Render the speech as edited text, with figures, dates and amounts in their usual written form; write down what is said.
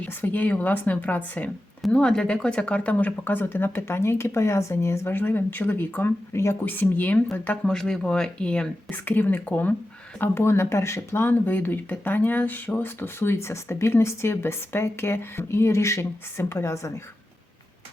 своєю власною працею. Ну а для декого ця карта може показувати на питання, які пов'язані з важливим чоловіком, як у сім'ї, так, можливо, і з керівником, або на перший план вийдуть питання, що стосуються стабільності, безпеки і рішень з цим пов'язаних.